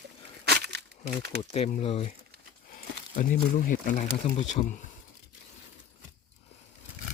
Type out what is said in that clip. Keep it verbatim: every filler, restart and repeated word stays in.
รอยขูดเต็มเลย อันนี้ไม่รู้เห็ดอะไรครับท่านผู้ชม